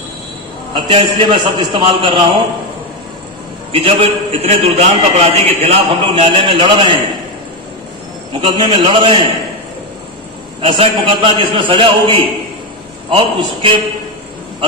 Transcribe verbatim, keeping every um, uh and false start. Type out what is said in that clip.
हत्या इसलिए मैं शब्द इस्तेमाल कर रहा हूं कि जब इतने दुर्दांत अपराधी के खिलाफ हम लोग न्यायालय में लड़ रहे हैं, मुकदमे में लड़ रहे हैं, ऐसा एक मुकदमा जिसमें सजा होगी और उसके।